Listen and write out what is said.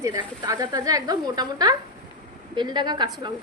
যে দেখো তাজা তাজা একদম মোটা মোটা বেলডাঙ্গা কাঁচা লঙ্কা।